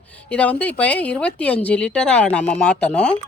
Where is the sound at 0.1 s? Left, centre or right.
Centre.